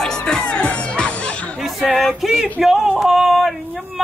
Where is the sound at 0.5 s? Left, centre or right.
Left.